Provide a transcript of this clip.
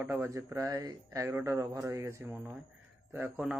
কটা বাজে? প্রায় 11টার ওভার হয়ে গেছে মনে হয়। তো এখন।